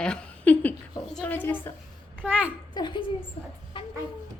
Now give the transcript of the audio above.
이제 떨어지겠어. 그만. 떨어지겠어. 안 돼.